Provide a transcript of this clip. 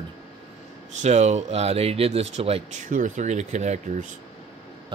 So they did this to like 2 or 3 of the connectors.